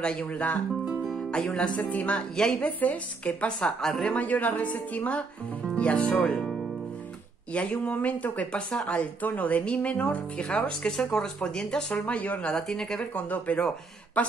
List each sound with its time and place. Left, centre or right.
0.0 s speech: centre
0.8 s music: centre
1.3 s music: centre
1.8 s speech: left
4.1 s speech: left
6.3 s music: centre
7.5 s speech: centre
12.5 s speech: centre
13.1 s speech: left